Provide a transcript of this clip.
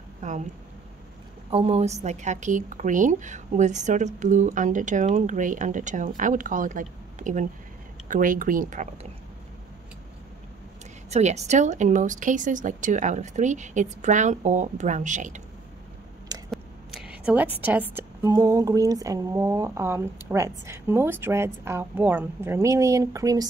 Almost like khaki green with sort of blue undertone, gray undertone. I would call it like even gray green probably. So yeah, still in most cases, like 2 out of 3, it's brown or brown shade. So let's test more greens and more reds. Most reds are warm, vermilion, crimson.